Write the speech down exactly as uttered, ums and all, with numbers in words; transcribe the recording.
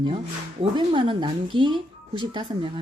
오백만 원 나누기 구십다섯 명.